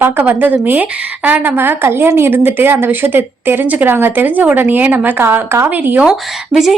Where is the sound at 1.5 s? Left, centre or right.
Right.